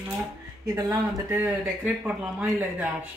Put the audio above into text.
இதெல்லாம் வந்துட்டு டெக்கரேட் பண்ணலாமா இல்லை இது?